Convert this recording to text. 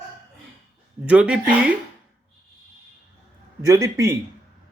যদি পি।